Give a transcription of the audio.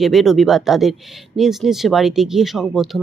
হিসেবে রবিবার তাদের নিজ নিজ বাড়িতে গিয়ে সংবর্ধনা।